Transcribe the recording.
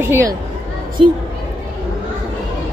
Here. See?